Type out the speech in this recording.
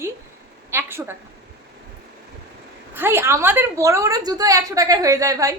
100 টাকা। ভাই আমাদের বড় বড় জুতো 100 টাকায় হয়ে যায় ভাই।